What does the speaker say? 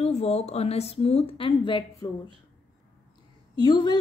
To walk on a smooth and wet floor. You will